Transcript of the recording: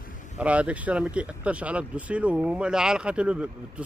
راه هذاك الشيء راه ما كيأثرش على ال dossier، وهما لا علاقة له.